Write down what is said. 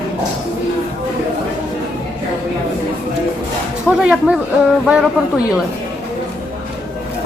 Схоже, як ми в аеропорту їли.